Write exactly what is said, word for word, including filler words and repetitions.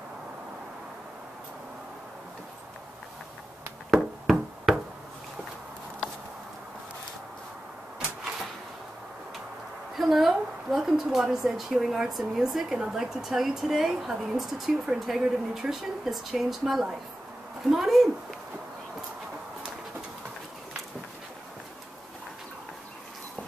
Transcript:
Hello, welcome to Water's Edge Healing Arts and Music, and I'd like to tell you today how the Institute for Integrative Nutrition has changed my life. Come on in.